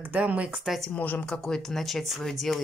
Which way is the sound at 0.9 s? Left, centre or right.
Left.